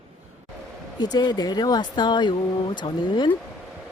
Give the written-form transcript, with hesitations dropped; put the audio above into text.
이제 내려왔어요. 저는.